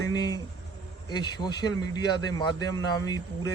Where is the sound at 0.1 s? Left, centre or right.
Centre.